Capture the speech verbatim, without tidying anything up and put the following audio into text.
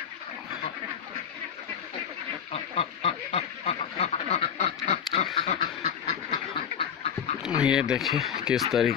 ये देखिए किस तरीके।